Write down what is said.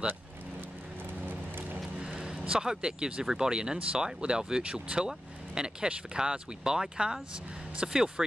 It. So I hope that gives everybody an insight with our virtual tour. And at Cash for Cars, we buy cars. So feel free.